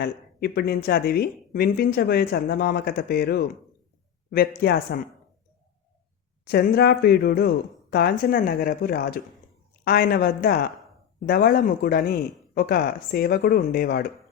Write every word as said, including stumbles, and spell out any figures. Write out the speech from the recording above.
ఇప్పుడు నేను చదివి వినిపించబోయే చందమామ కథ పేరు వ్యత్యాసం. చంద్రాపీడుడు కాంచన నగరపు రాజు. ఆయన వద్ద ధవళముఖుడని ఒక సేవకుడు ఉండేవాడు.